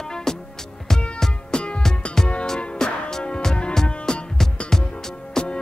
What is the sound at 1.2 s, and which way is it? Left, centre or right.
Music, left.